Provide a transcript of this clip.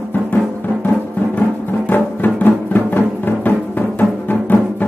(no speech)